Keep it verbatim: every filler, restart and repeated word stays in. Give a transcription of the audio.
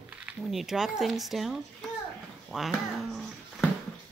When you drop things down? Wow.